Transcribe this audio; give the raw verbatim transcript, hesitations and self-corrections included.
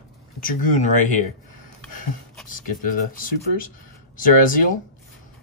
Dragoon right here. Skip to the supers. Zeraziel.